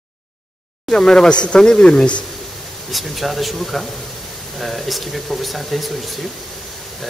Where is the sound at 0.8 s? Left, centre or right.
Centre.